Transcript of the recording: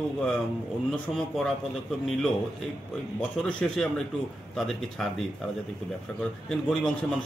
অন্য সময় করা পদক্ষেপ নিলেও এই বছরের শেষে আমরা একটু তাদেরকে ছাড় দিই, তারা যাতে একটু ব্যবসা করে, কিন্তু গরিব অংশের মানুষ।